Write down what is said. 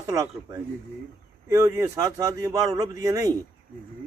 لکھ روپے۔ جی، جی۔ ایہو جیہیاں ست ست دیاں باہروں لبھدیاں نہیں۔ جی، جی۔